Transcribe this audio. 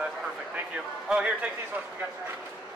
That's perfect. Thank you. Oh, here, take these ones. We got.